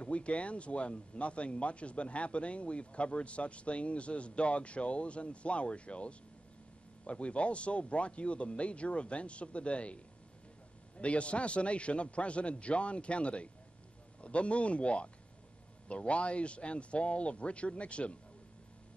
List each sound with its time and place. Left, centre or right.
0.0 s speech: left
11.0 s speech: left